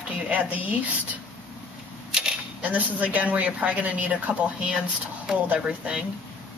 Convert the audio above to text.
After you add the yeast, and this is again where you're probably going to need a couple hands to hold everything.